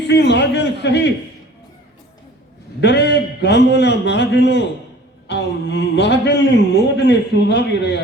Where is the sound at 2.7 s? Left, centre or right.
Left.